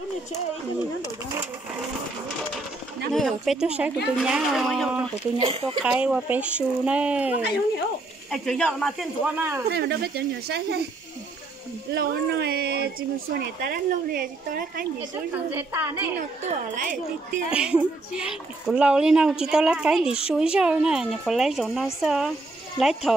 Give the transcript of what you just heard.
Peb tuaj saib kuv tus nyab os, kuv tus nyab tua qaib ua peb su na. Laus no tsis mus xyuas niam tais dab laug li, tsis tau laib qaib ntim su, tib no tuaj lawm tiag tiag. Kuv laus li no kuv tsis tau laib qaib ntim su ib zaug na, nyuam qhuav laib zaum no xwb os. Laib thaum